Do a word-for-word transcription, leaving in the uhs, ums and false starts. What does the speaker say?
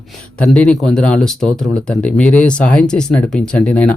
తండ్రి, నీకు వందనాలు, స్తోత్రములు తండ్రి. మీరే సహాయం చేసి నడిపించండి నాయన.